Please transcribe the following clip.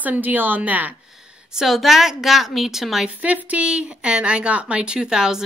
Awesome deal on that. So that got me to my 50, and I got my 2,000.